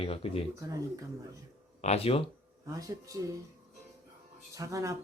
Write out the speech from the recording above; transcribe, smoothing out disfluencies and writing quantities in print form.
그지? 그러니까 말이야. 아쉬워? 아쉽지. 작은.